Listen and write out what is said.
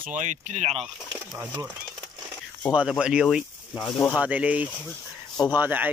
وايد كل العراق. بعد روح. وهذا أبو عليوي، وهذا لي، وهذا علي.